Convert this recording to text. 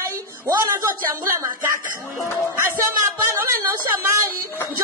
Wewe unazochambula makaka. Asema hapana, ona ninaosha mai.